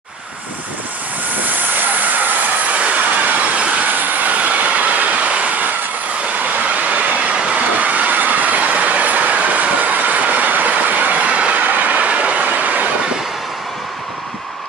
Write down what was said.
(no speech)